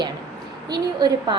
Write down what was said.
ഇനി ഒരു